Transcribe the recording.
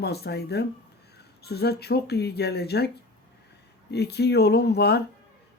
Olmasaydım size çok iyi gelecek. İki yolum var.